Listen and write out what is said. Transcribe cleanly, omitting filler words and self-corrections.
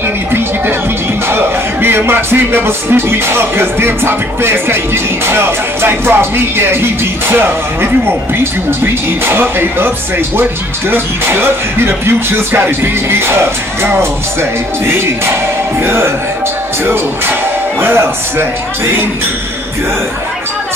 Any beat, get that beat up. Me and my team never sleep, we up, cause them topic fans can't get enough. Like Rob me, yeah, he beat up. If you want beef, you will be eat up. Ain't up, say what he does, he does. He the future's gotta beat me up. Gon' say be good, do well, say be good.